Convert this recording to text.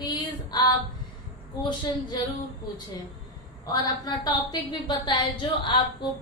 Please आप question जरूर पूछें और अपना टॉपिक भी बताएं जो आपको।